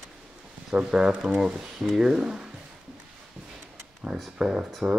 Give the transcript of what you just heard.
It's our bathroom over here. Nice bathtub.